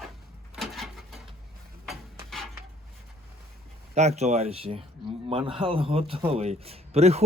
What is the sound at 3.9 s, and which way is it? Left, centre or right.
Speech, right.